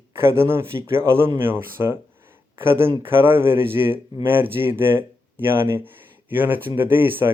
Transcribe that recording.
Kadının fikri alınmıyorsa, kadın karar verici merci de yani yönetimde değilse.